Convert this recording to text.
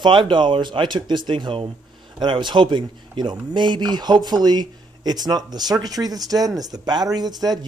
$5, I took this thing home, and I was hoping, you know, maybe, hopefully, it's not the circuitry that's dead and it's the battery that's dead.